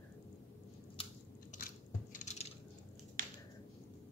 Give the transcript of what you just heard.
(no speech)